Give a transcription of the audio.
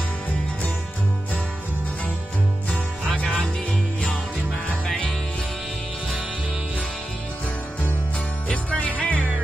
I got neon in my veins. This gray hair.